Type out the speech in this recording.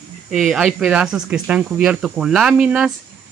Hay pedazos que están cubiertos con láminas.